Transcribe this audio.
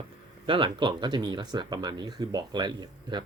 ด้านหลังกล่องก็จะมีลักษณะประมาณนี้คือบอกรายละเอียดนะครับ